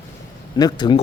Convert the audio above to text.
นึกถึง